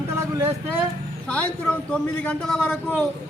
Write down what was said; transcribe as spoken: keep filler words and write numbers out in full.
గంటలకు లేస్తే సాయంత్రం తొమ్మిది గంటల వరకు.